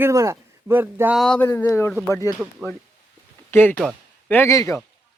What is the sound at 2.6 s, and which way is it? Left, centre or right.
Speech, centre.